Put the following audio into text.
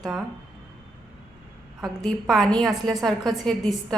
अगदी पाणी असल्यासारखंच हे दिसतं.